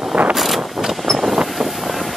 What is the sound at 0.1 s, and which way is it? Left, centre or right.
Vehicle, right.